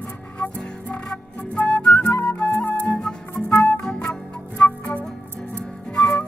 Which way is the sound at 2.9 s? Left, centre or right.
Centre.